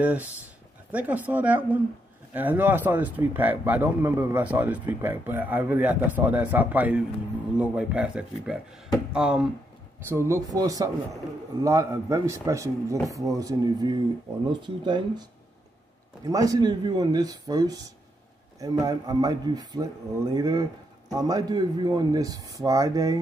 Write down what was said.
This, I think I saw that one. And I know I saw this 3-pack, but I don't remember if I saw this 3-pack. But I really, after I saw that, so I probably looked right past that 3-pack. So look for something, a very special look for us in the review on those two things. You might see the review on this first, and I might do Flint later. I might do a review on this Friday.